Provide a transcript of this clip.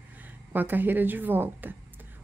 Com a carreira de volta.